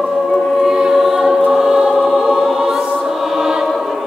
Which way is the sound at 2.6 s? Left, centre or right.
Centre.